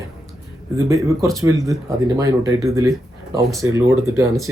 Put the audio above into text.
ഇത് കുറച്ച് വലുത്, അതിന്റെ മൈന്യൂട്ടായിട്ട് ഇതിൽ ഡൗൺ സൈഡിൽ കൊടുത്തിട്ടാണ്.